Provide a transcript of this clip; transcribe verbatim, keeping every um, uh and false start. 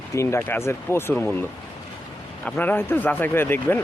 তিনটা কাজের প্রচুর মূল্য। আপনারা হয়তো যাচাই করে দেখবেন।